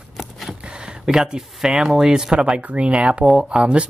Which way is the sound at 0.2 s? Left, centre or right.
Centre.